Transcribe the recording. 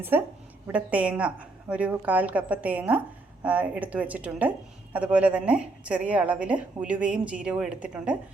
ഇവിടെ തേങ്ങ ഒരു 1/4 കപ്പ് തേങ്ങ എടുത്തു വെച്ചിട്ടുണ്ട്. അതുപോലെ തന്നെ ചെറിയ അളവിൽ ഉലുവയും ജീരകവും എടുത്തിട്ടുണ്ട്.